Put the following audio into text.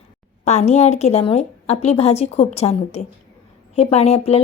पाणी ॲड केल्यामुळे आपली भाजी खूप छान होते. हे पाणी आपल्याला.